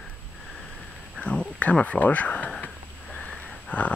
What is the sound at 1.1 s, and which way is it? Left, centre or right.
Speech, centre.